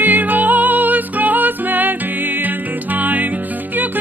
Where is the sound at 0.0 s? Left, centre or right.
Right.